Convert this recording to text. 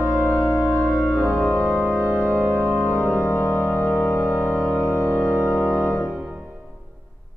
(no speech)